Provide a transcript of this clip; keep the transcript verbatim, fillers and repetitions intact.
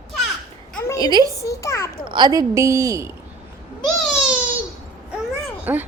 ఇది? అది డి.